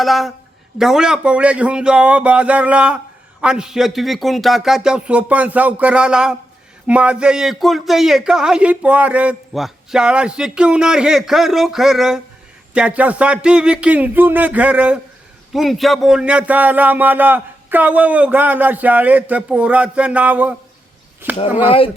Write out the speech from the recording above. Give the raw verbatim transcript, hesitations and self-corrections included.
ढवळ्या पवळ्या घेऊन जावा बाजारला आणि शेत विकून टाका त्या सोपान सावकराला. माझं एकुलतं एक आहे पोर, वा. शाळा शिकवणार हे खरोखर, त्याच्यासाठी विकीन जुनं घर. तुमच्या बोलण्यात आला मला काव घाला शाळेत पोराचं नाव. खरं.